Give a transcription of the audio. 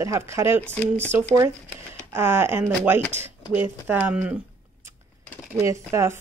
that have cutouts and so forth, and the white with